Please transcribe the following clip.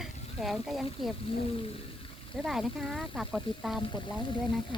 แขนก็ยังเจ็บอยู่ บ๊ายบายนะคะ ฝากกดติดตามกดไลค์ให้ด้วยนะคะ